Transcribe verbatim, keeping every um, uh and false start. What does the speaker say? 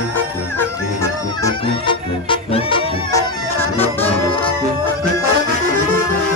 (no speech)